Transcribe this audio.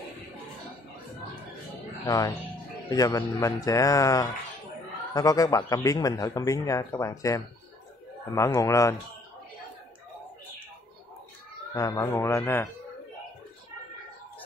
Rồi bây giờ mình sẽ, nó có các bậc cảm biến, mình thử cảm biến ra các bạn xem. Mình mở nguồn lên. Mở nguồn lên ha.